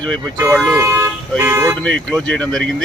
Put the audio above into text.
వైపు వచ్చేవాళ్ళు ఈ రోడ్డుని క్లోజ్ చేయడం జరిగింది.